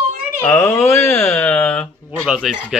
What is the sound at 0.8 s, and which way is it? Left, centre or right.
Speech, left.